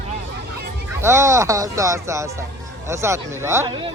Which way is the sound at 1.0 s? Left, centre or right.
Centre.